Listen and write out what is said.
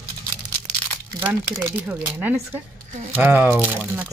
बन के रेडी हो गया है ना इसका? हाँ।